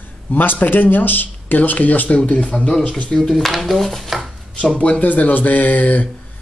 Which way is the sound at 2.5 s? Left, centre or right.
Centre.